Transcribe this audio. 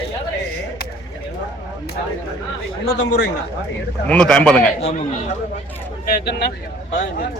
350 ரூபாய்ங்கண்ணா. 350ங்க. ஆமாங்க.